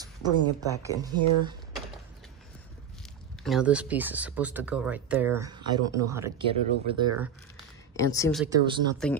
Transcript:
Bring it back in here. Now this piece is supposed to go right there. I don't know how to get it over there. And it seems like there was nothing.